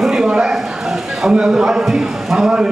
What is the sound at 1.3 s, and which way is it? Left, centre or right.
A man's voice, centre.